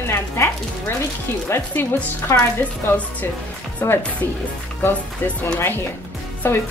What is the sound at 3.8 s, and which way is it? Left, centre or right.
Speech, left.